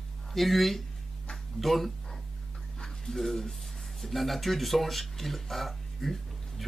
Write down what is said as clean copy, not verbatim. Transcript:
Il lui donne la nature du songe qu'il a eu.